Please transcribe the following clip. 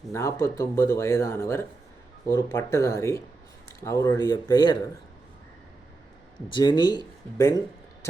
49 வயதானவர், ஒரு பட்டதாரி. அவருடைய பெயர் ஜெனி பென்.